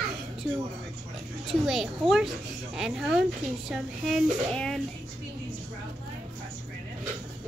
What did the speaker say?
To a horse and home to some hens and.